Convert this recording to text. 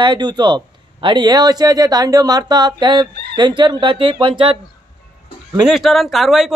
न्याय दिवचो. आनी हे अशे जे दांड्यो मारता ते तेंचेर म्हणटा ती पंचायत मिनिस्टरान कारवाई.